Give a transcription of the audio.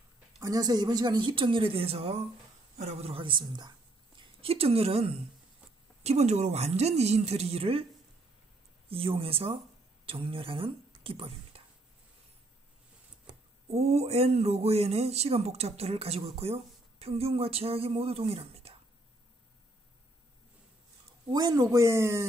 안녕하세요. 이번 시간에 heap 정렬에 대해서 알아보도록 하겠습니다. Heap 정렬은 기본적으로 완전 이진트리를 이용해서 정렬하는 기법입니다. O(n log n의 시간 복잡도를 가지고 있고요. 평균과 최악이 모두 동일합니다. O(n log n.